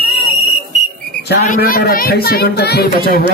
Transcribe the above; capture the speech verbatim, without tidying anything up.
चार मिनट और अट्ठाईस सेकंड का खेल बचा हुआ।